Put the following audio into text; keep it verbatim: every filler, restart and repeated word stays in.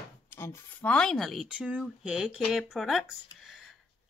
And finally, two hair care products.